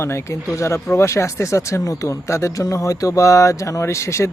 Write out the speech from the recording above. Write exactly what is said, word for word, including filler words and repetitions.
নেয়, কিন্তু যারা প্রবাসে আসতে চাচ্ছেন নতুন, তাদের জন্য হয়তো বা জানুয়ারির শেষের।